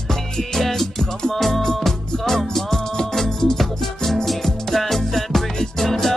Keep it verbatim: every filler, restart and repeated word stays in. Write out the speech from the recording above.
Yes, come on, come on. Give thanks and praise to the